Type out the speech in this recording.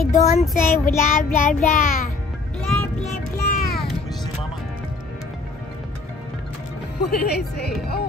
Don't say blah blah blah. Blah blah blah. What'd you say, Mama? What did I say? Oh.